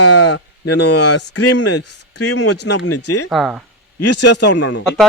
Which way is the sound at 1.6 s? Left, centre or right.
Left.